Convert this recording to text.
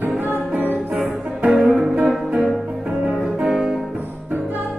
You got this. You got.